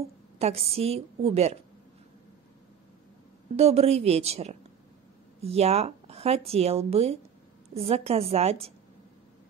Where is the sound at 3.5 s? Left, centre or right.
Right.